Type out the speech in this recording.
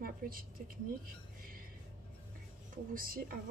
Ma petite technique pour aussi avoir.